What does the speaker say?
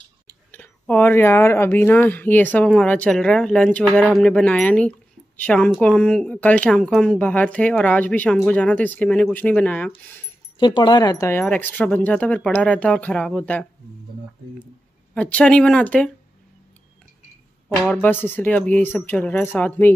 और यार अभी ना ये सब हमारा चल रहा है, लंच वगैरह हमने बनाया नहीं। कल शाम को हम बाहर थे और आज भी शाम को जाना था, इसलिए मैंने कुछ नहीं बनाया। फिर पड़ा रहता है यार, एक्स्ट्रा बन जाता, फिर पड़ा रहता है और ख़राब होता है, अच्छा नहीं बनाते। और बस इसलिए अब यही सब चल रहा है साथ में।